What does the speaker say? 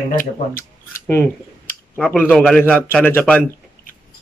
China, Japan. Nga po ito, galing sa China, Japan.